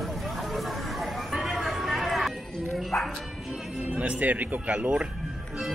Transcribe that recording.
Con este rico calor.